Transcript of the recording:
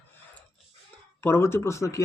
পরবর্তী প্রশ্ন কি?